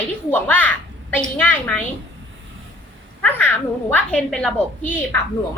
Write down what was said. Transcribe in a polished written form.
ที่ห่วงว่าตีง่ายไหม ถ้าถามหนูหนูว่าเพนเป็นระบบที่ปรับหน่วง